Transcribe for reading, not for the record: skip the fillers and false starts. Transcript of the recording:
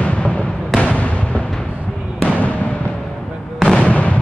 Sì, vengo.